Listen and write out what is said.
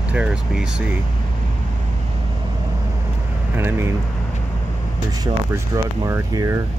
Terrace, BC. And I mean, there's Shoppers Drugmart here.